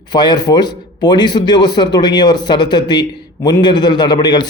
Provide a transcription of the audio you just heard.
Fire force, police ഉദ്യോഗസ്ഥർ തുടങ്ങിയവർ സ്ഥലത്തെത്തി മുൻകരുതൽ നടപടികൾ.